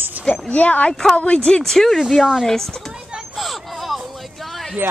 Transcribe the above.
Yeah, I probably did too, to be honest. Oh my god. Yeah.